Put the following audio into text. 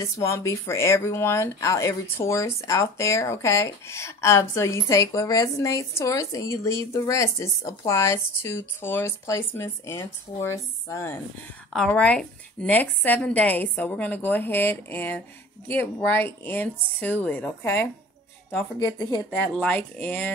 This won't be for everyone, every Taurus out there, okay? So you take what resonates, Taurus, and you leave the rest. This applies to Taurus placements and Taurus sun. All right, next 7 days. So we're going to go ahead and get right into it, okay? Don't forget to hit that like and